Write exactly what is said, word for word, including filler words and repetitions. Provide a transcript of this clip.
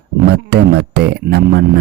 ಮತ್ತೆ ಮತ್ತೆ ನಮ್ಮನ್ನು.